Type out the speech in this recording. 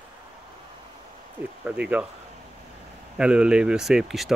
Itt pedig a elől lévő szép kis